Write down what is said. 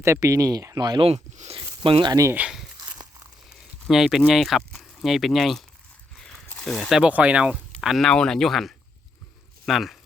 แต่ปีนี้หน่อยลง เบิ่งอันนี้ ใหญ่เป็นใหญ่ครับใหญ่เป็นใหญ่ แต่บ่ค่อยเน่าอันเน่านั่นอยู่หั่น นั่น